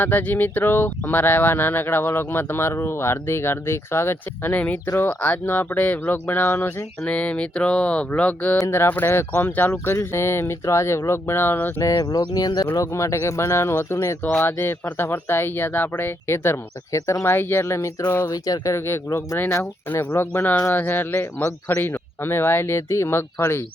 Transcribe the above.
માતાજી મિત્રો, અમારા એવા નાનકડા વ્લોગમાં તમારું હાર્દિક હાર્દિક સ્વાગત છે. અને મિત્રો, આજનો આપણે વ્લોગ બનાવવાનો છે. અને મિત્રો, વ્લોગ અંદર આપણે હવે કોમ ચાલુ કર્યું છે. મિત્રો, આજે વ્લોગ બનાવવાનો છે, એટલે વ્લોગની અંદર વ્લોગ માટે કંઈ બનાવવાનું હતું નહીં, તો આજે ફરતા ફરતા આવી ગયા હતા આપણે ખેતરમાં. તો ખેતરમાં આવી ગયા એટલે મિત્રો, વિચાર કર્યો કે એક વ્લોગ બનાવી નાખું. અને વ્લોગ બનાવવાનો છે એટલે મગફળીનો. અમે વાયેલી હતી મગફળી.